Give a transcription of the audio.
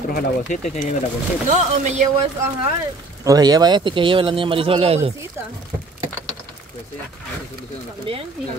A la bolsita que lleve la bolsita. No, o me llevo eso, ajá. O se lleva este que lleve la niña Marisol La bolsita. Pues sí, ahí se soluciona. También.